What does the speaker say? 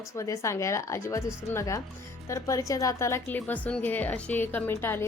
बॉक्समध्ये सांगायला अजिबात विसरू नका. तर परिचय दाताला क्लिप बसून घे अशी कमेंट आली.